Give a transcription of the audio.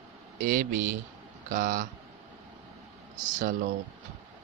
AB का slope.